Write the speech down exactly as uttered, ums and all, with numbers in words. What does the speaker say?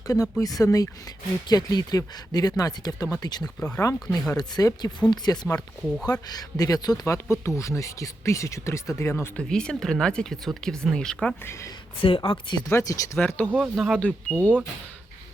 Написаний, п'ять літрів, дев'ятнадцять автоматичних програм, книга рецептів, функція смарт-кухар, дев'ятсот ват потужності, тисяча триста дев'яносто вісім, тринадцять відсотків знижка. Це акції з двадцять четвертого, нагадую, по